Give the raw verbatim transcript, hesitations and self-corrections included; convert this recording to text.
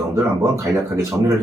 내용들 한번 간략하게 정리를.